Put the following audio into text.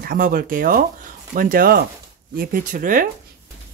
담아 볼게요. 먼저 이 배추를.